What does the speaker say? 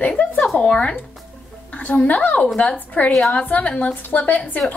I think that's a horn. I don't know. That's pretty awesome. And let's flip it and see what,